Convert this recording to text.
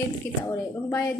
Kita ulit. Magbayad.